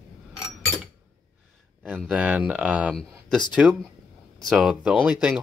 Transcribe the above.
And then this tube. So the only thing